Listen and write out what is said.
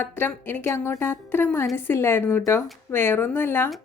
എനിക്ക് അങ്ങോട്ട് അത്ര മനസ്സില്ലായിരുന്നു കേട്ടോ. വേറൊന്നുമല്ല.